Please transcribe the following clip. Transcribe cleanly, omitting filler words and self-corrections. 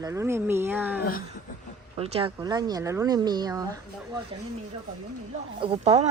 Lawv lub niag mis, kuv cas kuv laj nyiam lawv lub niag mis os. Kuv paub.